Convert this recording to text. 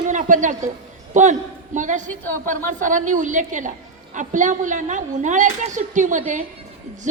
म्हणून आपण घालतो. पण मगाशीच परमार सरांनी उल्लेख केला, आपल्या मुलांना उन्हाळ्याच्या सुट्टीमध्ये.